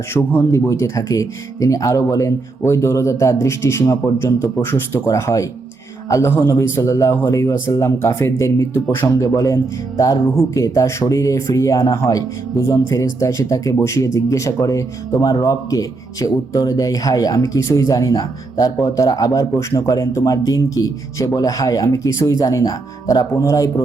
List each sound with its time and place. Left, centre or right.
0.2 s speech: left
0.5 s speech: left